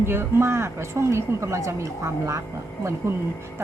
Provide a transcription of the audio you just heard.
เยอะมากแล้วช่วงนี้คุณกำลังจะมีความรักเหรอเหมือนคุณแต่